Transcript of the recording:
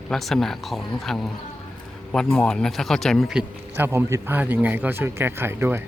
ลักษณะของทาง วัดมอญนะถ้าเข้าใจไม่ผิด ถ้าผมผิดพลาดยังไงก็ช่วยแก้ไขด้วย